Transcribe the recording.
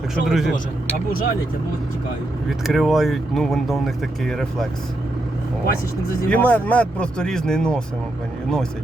Так що, друзі, Теж. Або жалять, або тікають. Відкривають, ну, вон у них такий рефлекс. О. Пасічник І зазівався. мед просто різний носимо, носять.